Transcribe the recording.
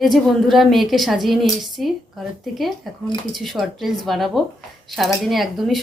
এই যে বন্ধুরা, মেয়েকে সাজিয়ে নিয়ে এসেছি ঘরের থেকে। এখন কিছু শর্ট রিলস বানাবো। সারাদিনে একদমই।